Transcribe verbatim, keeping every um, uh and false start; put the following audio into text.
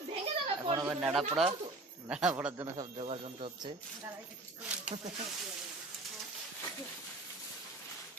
এখন হবে ন্যাড়া পোড়া, ন্যাড়া পোড়ার জন্য সব জোগাড় যন্ত্র হচ্ছে।